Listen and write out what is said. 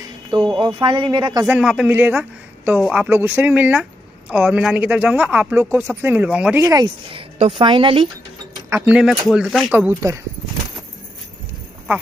तो और फाइनली मेरा कज़न वहाँ पे मिलेगा, तो आप लोग उससे भी मिलना, और मैं नानी की तरफ जाऊँगा, आप लोग को सबसे मिलवाऊँगा, ठीक है गाइस। तो फाइनली अपने मैं खोल देता हूँ कबूतर।